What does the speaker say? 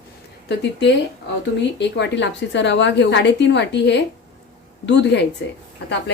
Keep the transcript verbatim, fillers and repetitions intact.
तर तिथे तुम्ही एक वाटी लापसीचा रवा घेऊन साडेतीन वाटी हे दूध घ्यायचंय. आता आपल्या.